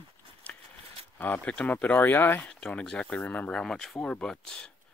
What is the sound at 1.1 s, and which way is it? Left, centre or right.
Speech, left.